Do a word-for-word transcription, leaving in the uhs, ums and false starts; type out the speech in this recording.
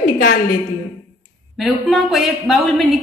निकाल लेती हूँ। मैंने उपमा को एक बाउल में।